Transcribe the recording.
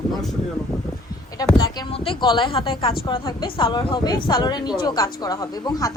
999 টাকা। এটা ব্ল্যাকের মধ্যে গলায় হাতায় কাজ করা থাকবে, সালোয়ার হবে, সালোয়ারের নিচেও কাজ করা হবে এবং হাতা।